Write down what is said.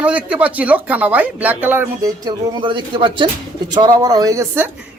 দেখতে পাচ্ছি লক্ষানা ভাই, ব্ল্যাক কালারের মধ্যে এই টেলগুলো বন্ধুরা দেখতে পাচ্ছেন, এই ছড়া বড়া হয়ে গেছে।